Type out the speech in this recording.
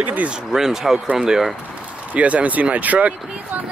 Look at these rims, how chrome they are. You guys haven't seen my truck.